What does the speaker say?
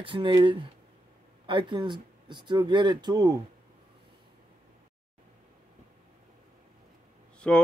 Vaccinated, I can still get it too. So.